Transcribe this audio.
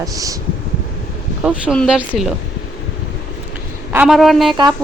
খুব সুন্দর ছিল। আমার অনেক আপু।